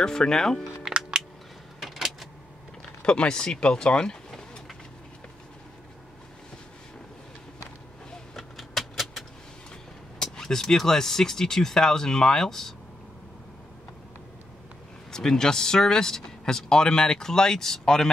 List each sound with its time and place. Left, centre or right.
0.0 s speech: centre
1.8 s a sound: centre
3.0 s speech: left
8.4 s vehicle: centre
10.1 s speech: centre
15.0 s speech: centre